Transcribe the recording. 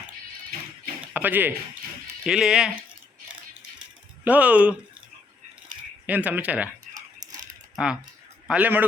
ಅಪ್ಪಾಜಿ ಎಲ್ಲಿ ಲೋ? ಏನು ಸಮಾಚಾರ? ಹಾಂ, ಅಲ್ಲೇ ಮಡಗು.